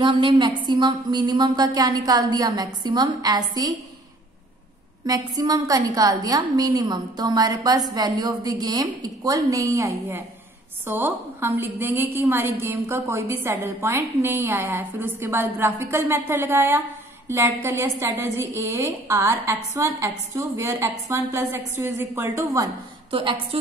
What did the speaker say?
हमने maximum minimum का क्या निकाल दिया, मैक्सिमम, ऐसी मैक्सिमम का निकाल दिया मिनिमम। तो हमारे पास value of the game equal नहीं आई है। सो हम लिख देंगे कि हमारी गेम का कोई भी सैडल पॉइंट नहीं आया है। फिर उसके बाद ग्राफिकल मेथड लगाया, लेट कर लिया strategy A are x1 x2 where x1 plus x2 is equal to 1। तो x2